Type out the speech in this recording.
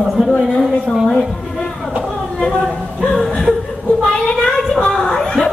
เขาด้วยนะไม่ต้อย กูไปแล้วนะชิบหาย